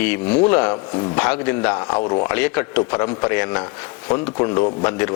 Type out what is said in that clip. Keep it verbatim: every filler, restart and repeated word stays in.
ಈ ಮೂಲ ಭಾಗದಿಂದ ಅವರು ಅಳಿಯಕಟ್ಟು ಪರಂಪರೆಯನ್ನು ಹೊಂದಿಕೊಂಡು ಬಂದಿರುವ.